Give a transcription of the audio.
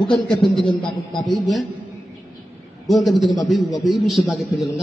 Bukan kepentingan Bapak Ibu ya. Bukan kepentingan Bapak Ibu. Bapak Ibu sebagai penyelenggara.